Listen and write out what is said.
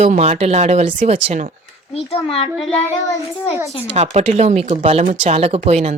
మాటలాడవలసి వచ్చెను. మీతో మాట్లాడవలసి వచ్చెను. అప్పటిలో మీకు బలము చాలకపోయినందున.